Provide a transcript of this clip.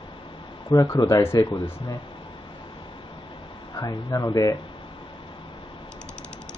これは黒大成功ですね。はい。なので、